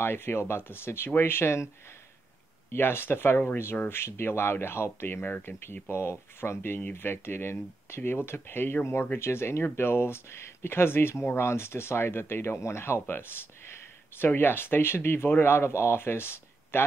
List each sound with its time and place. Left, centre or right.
0.0 s speech: left
2.7 s speech: left